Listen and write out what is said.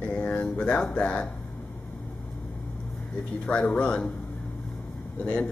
And without that, if you try to run an